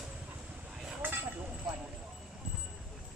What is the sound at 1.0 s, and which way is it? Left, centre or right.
Vehicle, right.